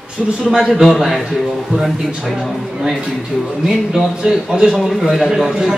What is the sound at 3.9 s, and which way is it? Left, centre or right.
Speech, centre.